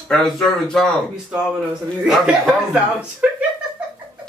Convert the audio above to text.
At a certain time. You be starving or something. I be hungry.